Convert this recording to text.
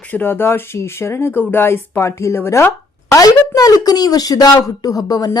ಅಧ್ಯಕ್ಷರಾದ ಶ್ರೀ ಶರಣಗೌಡ ಎಸ್ ಪಾಟೀಲ್ ಅವರ 54ನೇ ವರ್ಷದ ಹುಟ್ಟುಹಬ್ಬವನ್ನು.